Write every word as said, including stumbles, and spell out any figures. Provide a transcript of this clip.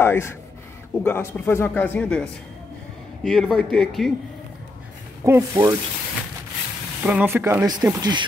O gasto para fazer uma casinha dessa. E ele vai ter aqui conforto para não ficar nesse tempo de chuva.